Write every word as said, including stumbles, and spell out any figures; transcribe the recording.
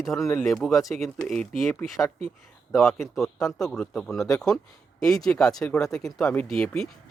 ধরনের লেবু গাছে কিন্তু এই ডিএপি সারটি দেওয়া কিন্তু অত্যন্ত গুরুত্বপূর্ণ। দেখুন, এই যে গাছের গোড়াতে কিন্তু আমি ডিএপি।